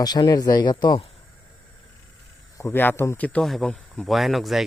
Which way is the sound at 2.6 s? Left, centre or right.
Left.